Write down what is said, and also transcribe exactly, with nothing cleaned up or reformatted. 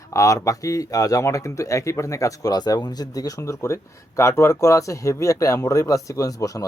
আর বাকি জামাটা কিন্তু একই প্যাটার্নে কাজ করা আছে এবং নিচের দিকে সুন্দর করে কাটওয়ার্ক করা আছে, হেভি একটা embroidery plus sequence বসানো।